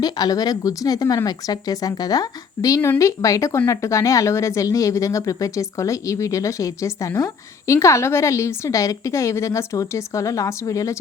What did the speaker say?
Aloe vera గుజ్జును అయితే మనం ఎక్స్ట్రాక్ట్ చేసాం కదా, దీని నుండి బయట కొన్నట్టుగానే అలోవెరా జెల్ని ఏ విధంగా ప్రిపేర్ చేసుకోవాలో ఈ వీడియోలో షేర్ చేస్తాను. ఇంకా అలోవెరా లీవ్స్ని డైరెక్ట్గా ఏ విధంగా స్టోర్ చేసుకోవాలో లాస్ట్ వీడియోలో.